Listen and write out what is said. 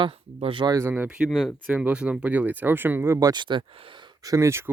Бажаю за необхідне цим досвідом поділитися. В общем, ви бачите пшеничку.